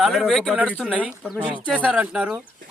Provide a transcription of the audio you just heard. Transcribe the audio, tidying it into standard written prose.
Already vehicle నడుస్తున్నాయి, మీరు ఇచ్చేసారు అంటున్నారు.